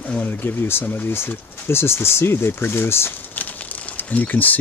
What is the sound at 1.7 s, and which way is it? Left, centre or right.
Speech, left.